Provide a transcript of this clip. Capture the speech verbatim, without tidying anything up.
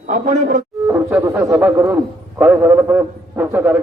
आपण पुढच्या दुसऱ्या सभा करून काळे साहेबांना परत पुढच्या कार्यक्रम.